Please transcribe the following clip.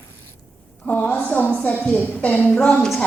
ขอทรงสถิตเป็นร่ม